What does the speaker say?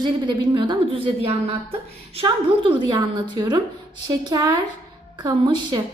Düzceli bile bilmiyordu ama Düzce diye anlattım. Şu an Burdur diye anlatıyorum. Şeker kamışı.